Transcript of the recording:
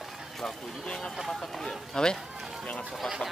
Laku juga yang asap-asap ya? Apa ya? Yang asap-asap.